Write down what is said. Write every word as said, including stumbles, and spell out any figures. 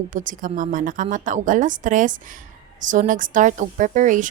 Pud si kamama nakamata og alas tres. So nag-start og preparation.